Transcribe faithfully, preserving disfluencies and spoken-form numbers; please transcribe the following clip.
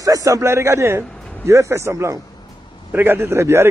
Fais semblant, regardez, hein. Je vais faire semblant. Regardez très bien.